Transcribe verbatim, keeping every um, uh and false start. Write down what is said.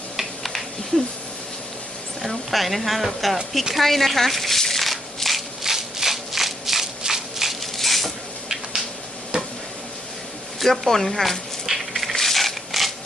ใส่ลงไปนะคะแล้วก็พริกไทยนะคะ เกลือป่นค่ะ